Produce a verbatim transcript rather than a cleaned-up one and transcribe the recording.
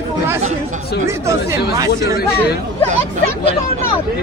For Russians, please don't So there was, say there was one Russian again. narration You accept it or not?